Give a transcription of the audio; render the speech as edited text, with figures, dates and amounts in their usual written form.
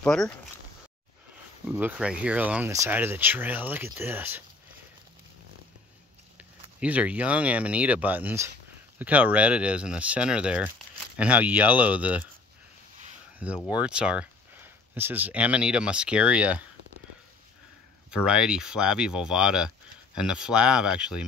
Butter. Look right here along the side of the trail. Look at this. These are young Amanita buttons. Look how red it is in the center there and how yellow the warts are. This is Amanita muscaria variety flavivolvata, and the flav actually